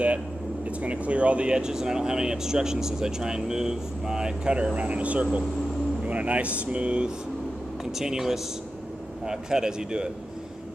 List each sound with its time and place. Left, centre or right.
0.7 s speech: right
8.0 s speech: centre